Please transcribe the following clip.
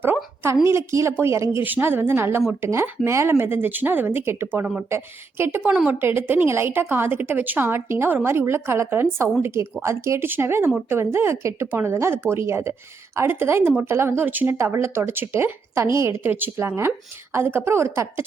அப்புறம் தண்ணியில் கீழே போய் இறங்கிருச்சுன்னா அது வந்து நல்ல மொட்டுங்க. மேலே மிதந்துச்சுன்னா அது வந்து கெட்டுப்போன மொட்டை. கெட்டுப்போன மொட்டை எடுத்து நீங்கள் லைட்டாக காதுகிட்ட வச்சு ஆட்டினீங்கன்னா ஒரு மாதிரி உள்ள கலக்கலன்னு சவுண்டு கேட்கும். அது கேட்டுச்சுனாவே அந்த மொட்டு வந்து கெட்டு போனதுங்க, அது பொரியாது. அடுத்ததாக இந்த மொட்டெல்லாம் வந்து ஒரு சின்ன டவலில் தொடச்சிட்டு தனியாக எடுத்து வச்சுக்கலாங்க. அதுக்கப்புறம் ஒரு தட்டை.